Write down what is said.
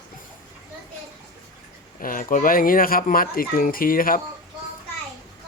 กดไว้อย่างนี้นะครับ มัดอีกหนึ่งทีนะครับ